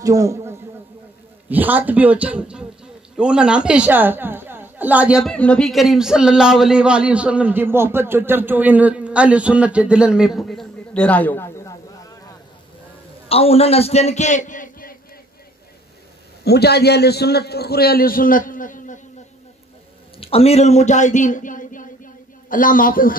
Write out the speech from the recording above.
جون ياد پيو اچن جو انهن هميشه الله جي حبيب نبي ڪريم صلي الله عليه واٰله وسلم جي محبت جو چرچو ان اهل سنت جي دلن ۾ ڏيرايو. آئون انهن هستين کي مجاهد اهل سنت، فخر اهل سنت، امير المجاهدين علامه حافظ.